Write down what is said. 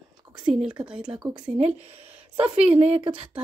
Coccinelle كتعيط لها coccinelle. صافي هنايا كتحط.